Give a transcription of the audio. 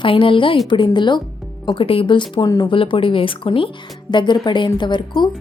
ఫైనల్గా ఇప్పుడు ఇందులో 1 టేబుల్ స్పూన్ నువ్వుల పొడి వేసుకొని దగ్గర పడేంత వరకు